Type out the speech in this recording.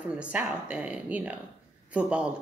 From the South, and you know, football.